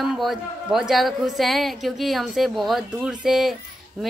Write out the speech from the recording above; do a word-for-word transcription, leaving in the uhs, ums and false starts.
हम बहुत बहुत ज़्यादा खुश हैं क्योंकि हमसे बहुत दूर से।